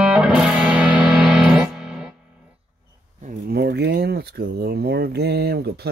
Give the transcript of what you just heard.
More gain. Let's go a little more gain. We'll go